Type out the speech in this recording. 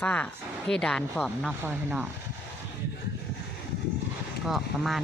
ฝ้าเพดานพร้อมเนาะพ่อแม่พี่น้อง ก็ประมาณ